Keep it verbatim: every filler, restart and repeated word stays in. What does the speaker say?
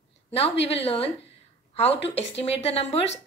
Now we will learn how to estimate the numbers.